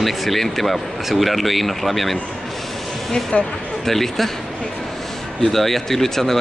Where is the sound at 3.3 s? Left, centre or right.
Left.